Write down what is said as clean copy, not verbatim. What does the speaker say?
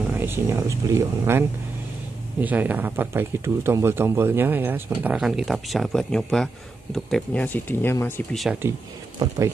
IC-nya harus beli online. Ini saya perbaiki dulu tombol-tombolnya ya. Sementara kan kita bisa buat nyoba untuk tape-nya, CD-nya masih bisa diperbaiki.